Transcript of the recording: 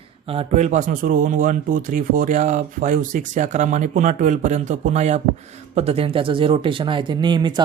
12पासून सुरू होऊन 1, 2, 3, 4 या 5, 6 या क्रमाने पुन्हा 12पर्यंत, पुन्हा या पद्धतीने त्याचं जे रोटेशन आहे ते नेहमी.